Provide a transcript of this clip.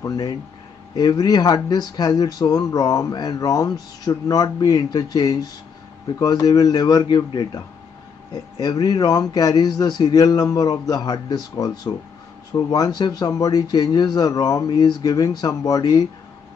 Component. Every hard disk has its own ROM, and ROMs should not be interchanged because they will never give data. Every ROM carries the serial number of the hard disk also. So once if somebody changes the ROM, he is giving somebody